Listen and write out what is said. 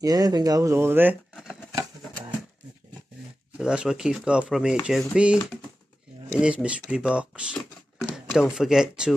Yeah, I think that was all of it. So that's what Keith got from HMV in his mystery box. Don't forget to